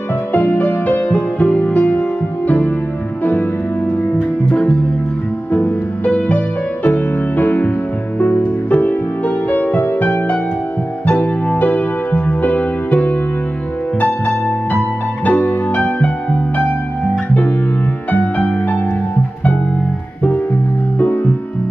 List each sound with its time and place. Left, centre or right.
0.3 s music: left
4.1 s music: left
18.1 s music: left
21.0 s music: left